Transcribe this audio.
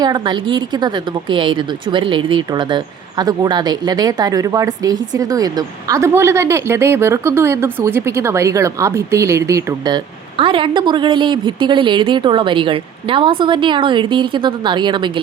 നൽകിയിരിക്കുന്നതെന്നുമൊക്കെയായിരുന്നു ചുവരിൽ എഴുതിയിട്ടുള്ളത്. അതുകൂടാതെ ലതയെ താൻ ഒരുപാട് സ്നേഹിച്ചിരുന്നു എന്നും അതുപോലെ തന്നെ ലതയെ വെറുക്കുന്നു എന്നും സൂചിപ്പിക്കുന്ന വരികളും ആ ഭിത്തിയിൽ എഴുതിയിട്ടുണ്ട്. ആ രണ്ട് മുറികളിലെയും ഭിത്തികളിൽ എഴുതിയിട്ടുള്ള വരികൾ നവാസ് തന്നെയാണോ എഴുതിയിരിക്കുന്നതെന്ന് അറിയണമെങ്കിൽ